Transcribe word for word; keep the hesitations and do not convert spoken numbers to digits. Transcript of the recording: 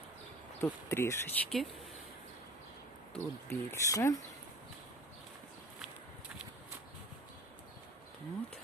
Тут трішечки, тут більше. Тут.